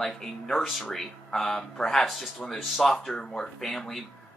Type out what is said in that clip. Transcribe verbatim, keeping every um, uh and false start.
Like a nursery, um, perhaps just one of those softer, more family.